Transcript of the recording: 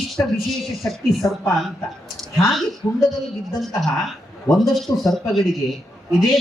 ವಿಶೇಷ ಶಕ್ತಿ ಸರ್ಪ ಅಂತ. ಹಾಗೆ ಕುಂಡದಲ್ಲಿ ಬಿದ್ದಂತಹ ಒಂದಷ್ಟು ಸರ್ಪಗಳಿಗೆ ಇದೇ.